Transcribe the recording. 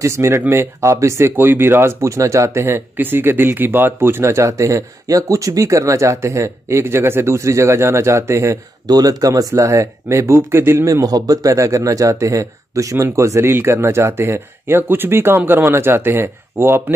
25 minute में आप इससे कोई भी राज पूछना चाहते हैं, किसी के दिल की बात पूछना चाहते हैं या कुछ भी करना चाहते हैं, एक जगह से दूसरी जगह जाना चाहते हैं, दौलत का मसला है, महबूब के दिल में मोहब्बत पैदा करना चाहते हैं, दुश्मन को जलील करना चाहते हैं या कुछ भी काम करवाना चाहते हैं, वो अपने।